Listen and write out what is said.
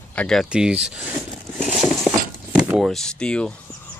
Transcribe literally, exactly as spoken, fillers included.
I got these for a steal.